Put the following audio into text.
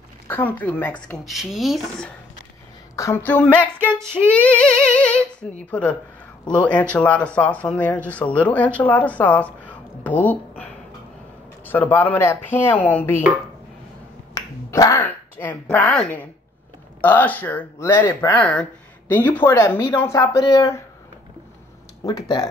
Come through Mexican cheese. Come through Mexican cheese. And you put a little enchilada sauce on there. Just a little enchilada sauce. Boop. So the bottom of that pan won't be burnt and burning. Usher, let it burn. Then you pour that meat on top of there. Look at that.